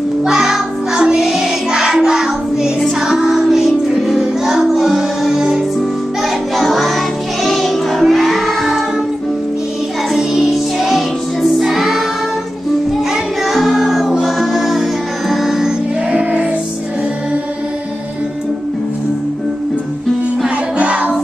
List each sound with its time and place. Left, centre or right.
0.2 s music: centre
10.1 s music: centre
13.1 s music: centre
16.1 s music: right
20.4 s music: right